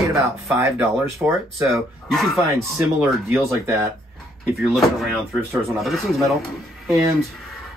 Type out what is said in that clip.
About $5 for it. So you can find similar deals like that if you're looking around thrift stores and whatnot. But this thing's metal, and